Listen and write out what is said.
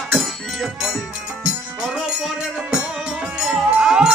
দিয়ে ধরে সরোবরের মনে।